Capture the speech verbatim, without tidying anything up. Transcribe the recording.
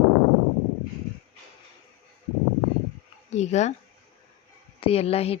ಈಗ ಎಲ್ಲ ಹಿಟ್ಟು.